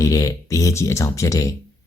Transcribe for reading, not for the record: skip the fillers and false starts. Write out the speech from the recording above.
နေတဲ့သရဲကြီးအကြောင်းဖြစ်တယ်။